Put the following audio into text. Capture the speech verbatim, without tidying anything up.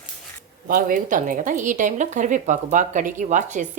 బాగా వేగుతున్నాయి కదా, ఈ టైంలో కరివేపాకు బాగా కడిగి వాష్ చేసి.